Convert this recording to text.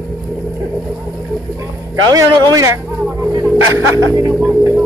¿Camina o no camina?